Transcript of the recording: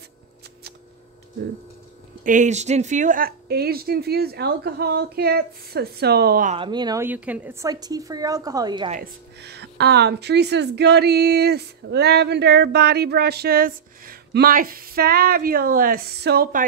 Aged infused alcohol kits. So, you know, you can, it's like tea for your alcohol, you guys. Teresa's Goodies, lavender body brushes, my fabulous soap. I